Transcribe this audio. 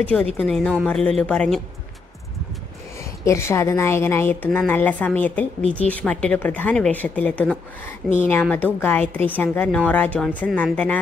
ചോദിക്കുന്നു എന്ന് ഒമർ ലുലു പറഞ്ഞു. ഇർഷാദ് നായകനായി എത്തുന്ന നല്ല സമയത്തിൽ വിജീഷ് മറ്റൊരു പ്രധാന വേഷത്തിലെത്തുന്നു. നീന മധു, ഗായത്രി ശങ്കർ, നോറ ജോൺസൺ, നന്ദന.